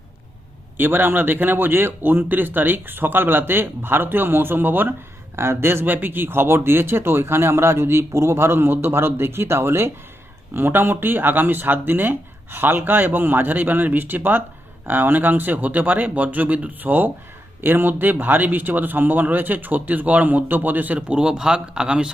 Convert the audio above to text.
এবারে আমরা দেখে নেব যে 29 তারিখ সকালবেলাতে ভারতীয় মৌসম ভবন দেশব্যাপী কী খবর দিয়েছে। তো এখানে আমরা যদি পূর্ব ভারত, মধ্য ভারত দেখি, তাহলে মোটামুটি আগামী 7 দিনে হালকা এবং মাঝারি মানের বৃষ্টিপাত অনেকাংশে হতে পারে বজ্রবিদ্যুৎ সহ। এর মধ্যে ভারী বৃষ্টিপাতের সম্ভাবনা রয়েছে ছত্তিশগড়, মধ্যপ্রদেশের পূর্ব ভাগ আগামী।